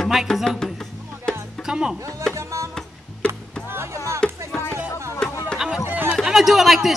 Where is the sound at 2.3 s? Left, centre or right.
Right.